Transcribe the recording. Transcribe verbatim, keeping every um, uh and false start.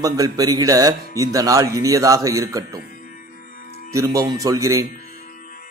இன்பங்கள் பெருகிட இந்த நாள் இனியதாக இருக்கட்டும். திரும்பவும் சொல்கிறேன்.